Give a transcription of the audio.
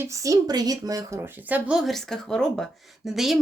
Всім привіт, мої хороші! Ця блогерська хвороба не дає.